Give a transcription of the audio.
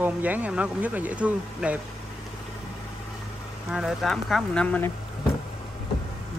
Form dáng em nó cũng rất là dễ thương, đẹp. 208 khá 1 năm anh em.